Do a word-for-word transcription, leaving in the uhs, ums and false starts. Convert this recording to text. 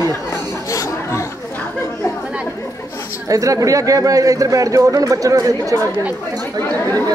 इधर गुड़िया अगे इधर बैठ जाओ, उन्होंने बच्चे नूं पिछे कर।